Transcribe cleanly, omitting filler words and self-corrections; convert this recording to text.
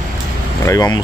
Ahí vamos.